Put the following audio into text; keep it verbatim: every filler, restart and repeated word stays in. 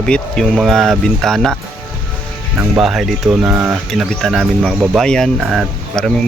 Yung mga bintana ng bahay dito na kinabitan namin, mga kababayan, at maraming.